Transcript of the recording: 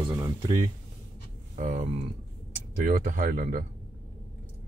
2003 Toyota Highlander.